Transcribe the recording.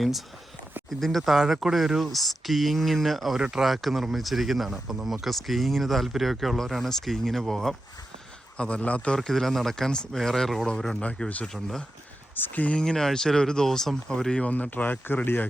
ഇതിന്റെ താഴെ കൂടെ ഒരു സ്കീയിങ്ങിന് അവർ ട്രാക്ക് നിർമ്മിച്ചിരിക്കുന്നതാണ്. അപ്പം നമുക്ക് സ്കീയിങ്ങിന് താല്പര്യമൊക്കെ ഉള്ളവരാണ് സ്കീയിങ്ങിന് പോകാം. അതല്ലാത്തവർക്ക് ഇതിലെ നടക്കാൻ വേറെ റോഡ് അവരുണ്ടാക്കി വെച്ചിട്ടുണ്ട്. സ്കീയിങ്ങിന് ആഴ്ചയിൽ ഒരു ദിവസം അവർ ഈ വന്ന് ട്രാക്ക് റെഡിയാക്കി.